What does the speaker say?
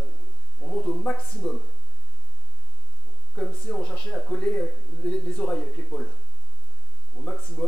On monte au maximum. Comme si on cherchait à coller les oreilles avec l'épaule. Au maximum.